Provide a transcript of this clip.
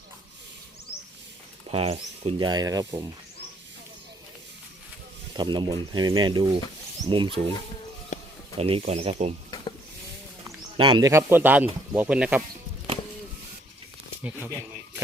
พาคุณยายนะครับผม ทำน้ำมนต์ให้แม่ๆดูมุมสูง ตอนนี้ก่อนนะครับผม น้ำด้วยครับก้นตันบอกเพื่อนนะครับ นี่ครับ